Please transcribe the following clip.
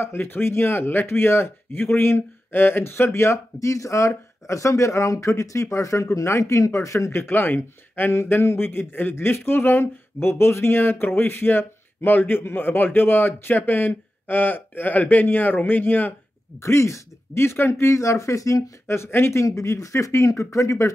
Lithuania, Latvia, Ukraine, and Serbia. These are somewhere around 23% to 19% decline. And then the list goes on: Bosnia, Croatia, Moldova, Japan, Albania, Romania, Greece. These countries are facing anything between 15 to 20%